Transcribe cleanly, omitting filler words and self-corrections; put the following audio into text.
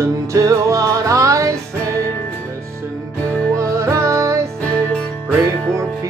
To what I say, listen to what I say. Pray for peace.